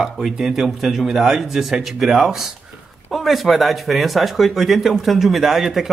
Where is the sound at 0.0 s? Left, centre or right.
Centre.